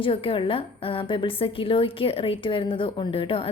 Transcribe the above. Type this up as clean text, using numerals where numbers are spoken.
ഒക്കെ ഉള്ള പെബിൾസ് കിലോയ്ക്ക് റേറ്റ് വരുന്നത് ഉണ്ട് കേട്ടോ.